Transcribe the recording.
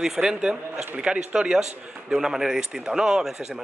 Diferente, explicar historias de una manera distinta o no, a veces de manera